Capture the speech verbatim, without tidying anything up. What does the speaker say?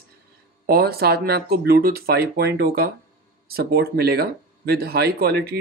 और साथ में आपको Bluetooth five point ओ का सपोर्ट मिलेगा with high quality.